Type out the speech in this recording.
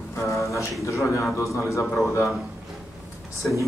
Naših državljana doznali zapravo da se njima